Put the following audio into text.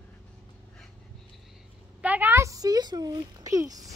Bye guys, see you soon. Peace.